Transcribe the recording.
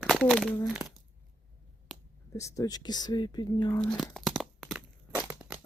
Ходили. Листочки свої підняли.